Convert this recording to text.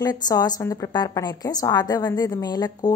Sauce வந்து prepare பண்ணியிருக்கேன். So அதை வந்து இது மேலே கோட்.